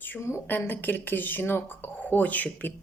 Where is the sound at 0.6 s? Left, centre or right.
Left.